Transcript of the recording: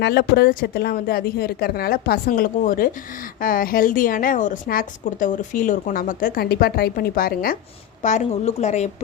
நல்ல புரதச்சத்துலாம் வந்து அதிகம் இருக்கிறதுனால பசங்களுக்கும் ஒரு ஹெல்த்தியான ஒரு ஸ்நாக்ஸ் கொடுத்த ஒரு ஃபீல் இருக்கும் நமக்கு. கண்டிப்பாக ட்ரை பண்ணி பாருங்கள். பாருங்கள் உள்ளுக்குள்ளார எப்படி.